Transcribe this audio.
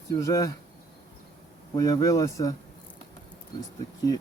Вже появилася ось такі.